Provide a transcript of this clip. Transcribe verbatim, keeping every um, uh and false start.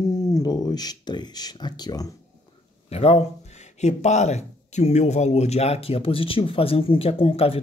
Um, dois, três. Aqui, ó. Legal? Repara que o meu valor de A aqui é positivo, fazendo com que a concavidade